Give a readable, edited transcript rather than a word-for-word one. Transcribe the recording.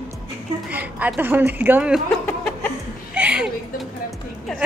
આ તો અમને ગમ્યું. એકદમ ખરાબ થઈ ગયું.